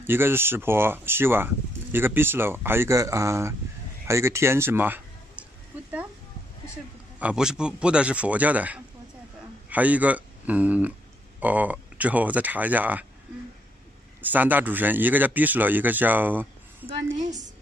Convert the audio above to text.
一个是湿婆希瓦，一个毗湿奴，还有一个天什么？不的，不是不的。啊，不是不的是佛教的。佛教的。还有一个，哦，之后我再查一下啊。三大主神，一个叫毗湿奴，一个叫 Ganesh。